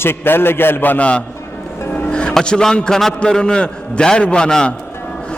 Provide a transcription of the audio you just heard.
Çiçeklerle gel bana. Açılan kanatlarını der bana.